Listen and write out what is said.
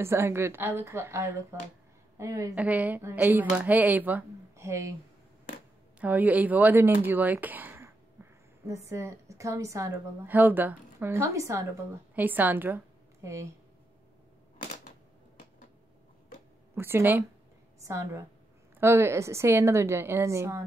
It's not good. I look like. Anyways. Okay, Ava. Hey, Ava. Hey. How are you, Ava? What other name do you like? That's it. Call me Sandra, Bella. Hilda. Call me Sandra, Bella. Hey, Sandra. Hey. What's your name? Sandra. Okay, say another name.